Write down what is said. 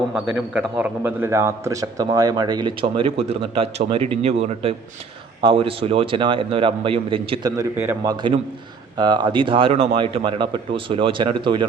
മകനും കിടന്നുറങ്ങുമ്പോൾ ഇന്നലെ രാത്രി ശക്തമായ മഴയിൽ ചുമര് കുതിർന്നിട്ട് ആ ചുമരിടിഞ്ഞ് വീണിട്ട് ആ ഒരു സുലോചന എന്നൊരമ്മയും രഞ്ജിത്ത് എന്നൊരു പേരെ മകനും അതിദാരുണമായിട്ട് മരണപ്പെട്ടു. സുലോചന ഒരു തൊഴിലുറപ്പ്.